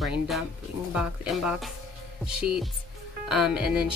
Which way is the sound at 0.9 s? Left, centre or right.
Centre.